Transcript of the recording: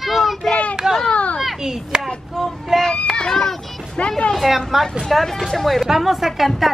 Cumple 2. Y ya cumple 2. Marcos, cada vez que te mueves, vamos a cantar.